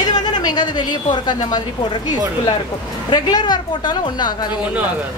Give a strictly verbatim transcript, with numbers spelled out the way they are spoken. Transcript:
இது வந்து நம்ம எங்காவது வெளியே போறதுக்கு அந்த மாதிரி போடுறதுக்கு யூஸ்ஃபுல்லா இருக்கும். ரெகுலர் வேர் போட்டாலும் ஒன்றும் ஆகாது. ஒன்றும் ஆகாது.